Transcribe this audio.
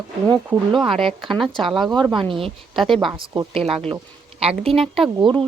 কুয়ো খুঁড়লো আর একখানা চালাঘর বানিয়ে তাতে বাস করতে লাগলো। একদিন একটা গরু।